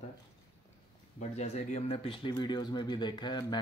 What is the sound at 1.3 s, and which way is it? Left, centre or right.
Speech, left.